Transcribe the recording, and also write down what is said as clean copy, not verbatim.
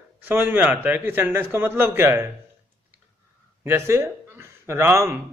समझ में आता है कि सेंटेंस का मतलब क्या है। जैसे राम।